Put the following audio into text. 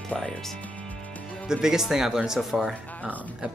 Pliers. The biggest thing I've learned so far at